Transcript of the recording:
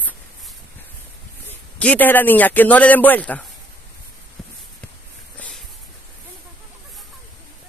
Quítese la niña, que no le den vuelta.